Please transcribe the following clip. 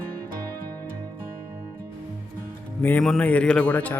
మేమున్న ఏరియాలో కూడా చాలా.